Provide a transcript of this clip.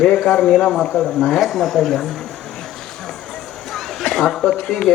ಬೇಕಾದ್ರೆ ನೀನ ಮಾತಾಡ, ನಾ ಯಾಕೆ ಮಾತಾಡಲಿ? ಅಷ್ಟೊತ್ತಿಗೆ.